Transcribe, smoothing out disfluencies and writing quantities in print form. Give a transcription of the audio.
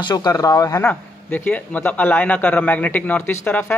Show कर रहा हो, है ना। देखिए मतलब अलाइन कर रहा, मैग्नेटिक नॉर्थ इस तरफ है।